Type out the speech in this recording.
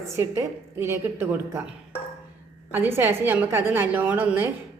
വെച്ചിട്ട് ഇതിലേക്ക് ഇട്ട് കൊടുക്കാം. അതിനുശേഷം നമുക്കത് നല്ലോണം ഒന്ന്